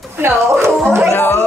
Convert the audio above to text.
No. No.